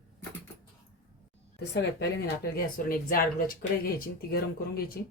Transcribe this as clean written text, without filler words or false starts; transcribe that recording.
तर सगळ्यात पहिल्यांदा आपल्याला गॅसवरून एक जाड बुडाची कढई घ्यायची, ती गरम करून घ्यायची.